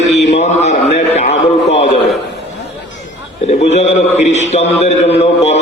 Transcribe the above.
ঈমান আর নেক আমল পাওয়া যাবে। এটা বোঝা গেল খ্রিস্টানদের জন্য।